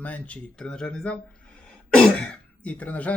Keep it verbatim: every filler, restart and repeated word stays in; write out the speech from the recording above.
Менший тренажерний зал. І тренажер.